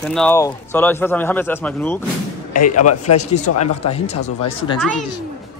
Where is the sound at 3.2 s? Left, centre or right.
Left.